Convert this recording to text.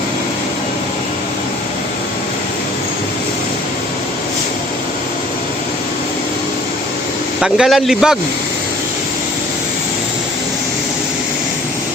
Tanggalan libag.